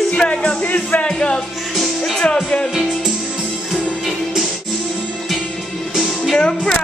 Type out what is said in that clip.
He's back up. He's back up. It's all good. No problem.